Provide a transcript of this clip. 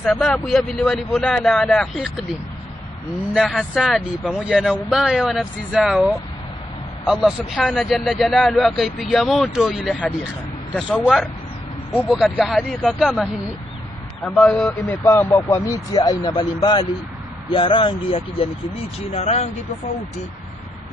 Sababu ya vile walivyolala ala hiqdin, na hasadi pamoja na ubaya wa nafsi zao, Allah subhana jalla jalalu akaipiga moto ile hadika. Tasawar, upo katika hadika kama hii ambayo imepambwa kwa miti ya aina mbalimbali ya rangi ya kijani kibichi na rangi tofauti.